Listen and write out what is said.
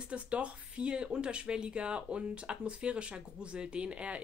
Ist es doch viel unterschwelliger und atmosphärischer Grusel, den er